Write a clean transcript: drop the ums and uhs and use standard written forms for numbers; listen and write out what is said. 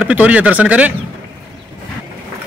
अर्पित हो रही है, दर्शन करें।